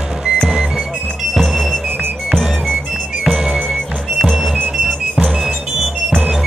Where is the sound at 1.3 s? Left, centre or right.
Centre.